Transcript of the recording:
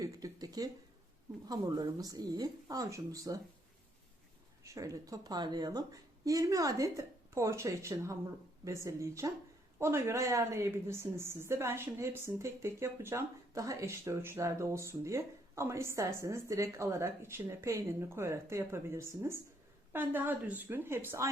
Büyüklükteki hamurlarımız iyi. Avucumuzu şöyle toparlayalım. 20 adet poğaça için hamur bezeleyeceğim. Ona göre ayarlayabilirsiniz siz de. Ben şimdi hepsini tek tek yapacağım. Daha eşit ölçülerde olsun diye. Ama isterseniz direkt alarak içine peynirini koyarak da yapabilirsiniz. Ben daha düzgün, hepsi aynı.